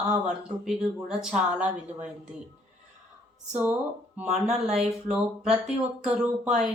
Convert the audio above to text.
ఆ 1 రూపీకి కూడా చాలా విలువైంది. సో మన లైఫ్లో ప్రతి ఒక్క రూపాయి.